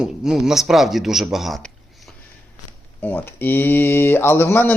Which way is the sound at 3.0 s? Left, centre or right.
Left.